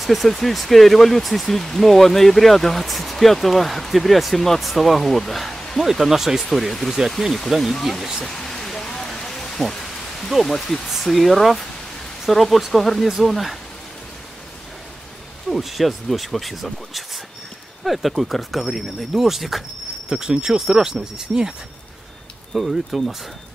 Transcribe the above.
Социалистической революции 7 ноября 25 октября 17 года. Ну, это наша история, друзья, от нее никуда не денешься. Вот. Дом офицеров Ставропольского гарнизона. Ну, сейчас дождь вообще закончится. А это такой кратковременный дождик. Так что ничего страшного здесь нет. Это у нас.